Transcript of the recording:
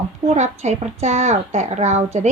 ผู้รับใช้พระเจ้า แต่เราจะได้